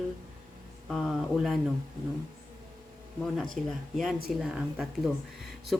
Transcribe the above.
Olano, no? Mao na sila. Yan sila ang tatlo. So